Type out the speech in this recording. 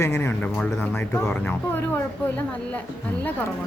എങ്ങനെയുണ്ട് മോളുടെ? നന്നായിട്ട് കുറഞ്ഞോ? ഇപ്പോൾ ഒരു കുഴപ്പമില്ല, നല്ല നല്ല കുറവുണ്ട്.